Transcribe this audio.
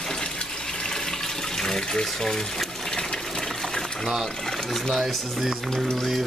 Like this one, not as nice as these new leaves.